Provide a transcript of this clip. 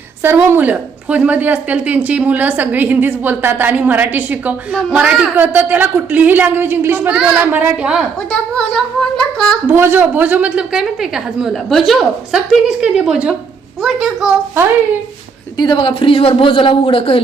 सर्व मुलं फौजमध्ये असतील, त्यांची मुलं सगळी हिंदीच बोलतात आणि मराठी शिकव. मराठी कळतं त्याला, कुठलीही लँग्वेज इंग्लिशमध्ये बोला, मराठी हा. उद्या भोजो फोन नका. भोजो, भोजो मतलब काय माहितीये का? हाजमोला भोजो सब फिनिश कर दे भोजो. वो देखो. हाय, तिथं बघा, फ्रीजवर भोजोला उघडं.